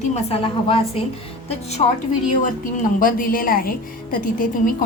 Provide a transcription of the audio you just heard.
मसाला हवा असेल तर शॉर्ट व्हिडिओवरती नंबर दिलेला आहे, तर तिथे तुम्ही.